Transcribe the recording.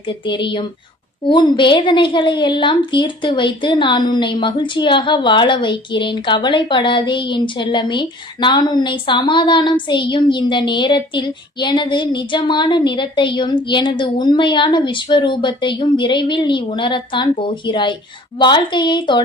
தெரியும். உன் வேதனைகளை எல்லாம் தீர்த்து வைத்து நான் உன்னை மகிழ்ச்சியாக வாழ வைக்கிறேன். கவலைப்படாதே என் செல்லமே. நான் உன்னை சமாதானம் செய்யும் இந்த நேரத்தில் எனது நிஜமான நிறத்தையும் எனது உண்மையான விஸ்வரூபத்தையும் விரைவில் நீ உணரத்தான் போகிறாய். வாழ்க்கையை.